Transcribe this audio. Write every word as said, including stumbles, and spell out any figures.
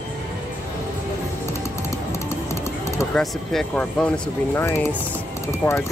Progressive pick or a bonus would be nice before I go.